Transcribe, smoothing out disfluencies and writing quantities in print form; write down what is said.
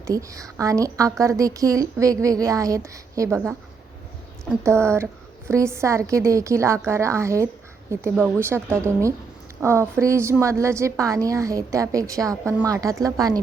आणि आकार देखील वेगवेगळे आहेत. हे बघा, तर फ्रीजसारखे देखील आकार आहेत, इथे बघू शकता तुम्ही. फ्रीजमधलं जे पाणी आहे त्यापेक्षा आपण माठातलं पाणी.